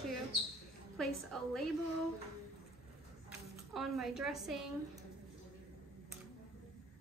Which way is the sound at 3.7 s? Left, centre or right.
Centre.